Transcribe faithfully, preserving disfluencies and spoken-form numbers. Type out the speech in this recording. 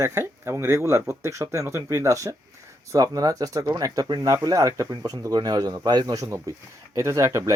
দেখাই এবং রেগুলার প্রত্যেক সপ্তাহে নতুন প্রিন্ট আসে। সো আপনারা চেষ্টা করবেন একটা প্রিন্ট না পেলে আরেকটা প্রিন্ট পছন্দ করে নেওয়ার জন্য। প্রাইস নয়শো নব্বই। এটা হচ্ছে একটা ব্ল্যাক।